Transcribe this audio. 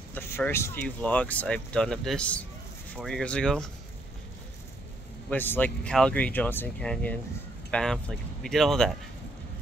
The first few vlogs I've done of this 4 years ago was like Calgary, Johnston Canyon, Banff, like we did all that.